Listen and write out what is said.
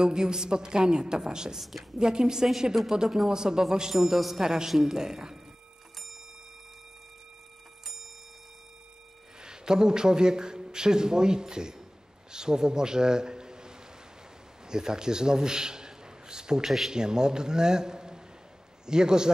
Lubił spotkania towarzyskie. W jakimś sensie był podobną osobowością do Oskara Schindlera. To był człowiek przyzwoity. Słowo może nie takie znowuż współcześnie modne. Jego